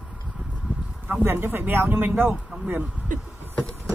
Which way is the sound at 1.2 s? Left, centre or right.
Right.